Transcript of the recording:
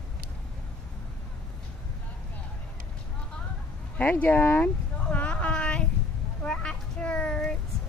Hi, John. Hi. We're at church.